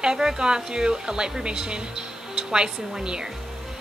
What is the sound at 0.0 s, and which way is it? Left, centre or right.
Speech, centre.